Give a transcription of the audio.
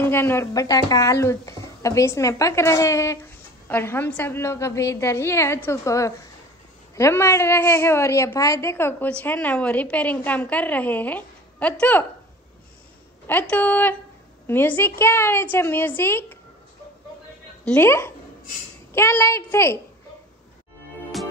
बैंगन और बटाटा आलू अभी इसमें पक रहे हैं और हम सब लोग अभी इधर ही है, अथु को रमाड़ रहे हैं। और ये भाई देखो कुछ है ना वो रिपेयरिंग काम कर रहे हैं। अथु अथु म्यूजिक क्या આવે છે? म्यूजिक ले क्या लाइट થઈ?